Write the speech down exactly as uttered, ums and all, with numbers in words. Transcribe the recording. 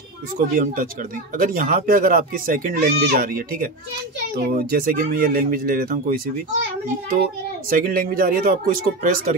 उसको भी हम टच कर देंगे। अगर यहाँ पे अगर आपकी सेकंड लैंग्वेज आ रही है, ठीक है, तो जैसे कि मैं ये लैंग्वेज ले लेता हूँ कोई सी भी, तो सेकंड लैंग्वेज आ रही है तो आपको इसको प्रेस कर।